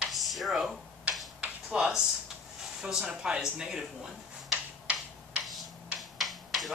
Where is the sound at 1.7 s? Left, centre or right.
Centre.